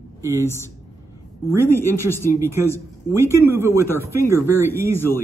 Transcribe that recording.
Is really interesting because we can move it with our finger very easily.